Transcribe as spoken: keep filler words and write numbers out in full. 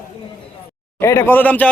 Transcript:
এটা কত দাম চাওয়া?